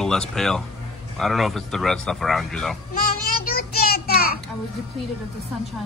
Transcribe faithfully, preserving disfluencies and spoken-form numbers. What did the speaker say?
Less pale. I don't know if it's the red stuff around you though. Mommy, I do that. I was depleted of the sunshine.